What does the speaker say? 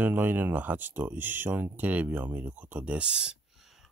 の犬のハチと一緒にテレビを見ることです。